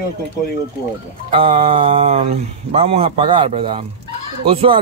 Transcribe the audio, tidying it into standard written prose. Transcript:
Con código QR. Ah, vamos a pagar, ¿verdad? Usual.